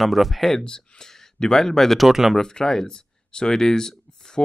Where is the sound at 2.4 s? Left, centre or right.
Centre.